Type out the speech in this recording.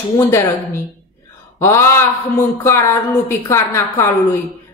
Unde răgni? Ah, mâncar-ar lupii carnea calului!